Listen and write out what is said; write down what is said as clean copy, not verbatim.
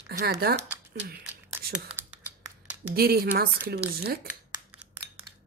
هذا شوف، ديريه ماسك لوجهك.